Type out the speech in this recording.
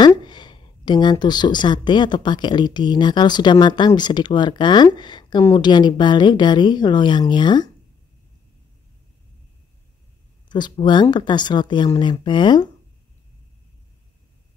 Dengan tusuk sate atau pakai lidi. Nah, kalau sudah matang bisa dikeluarkan, kemudian dibalik dari loyangnya. Terus buang kertas roti yang menempel.